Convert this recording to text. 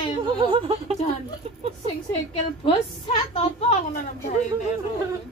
Jan sing sikil beset apa ngono nek bae.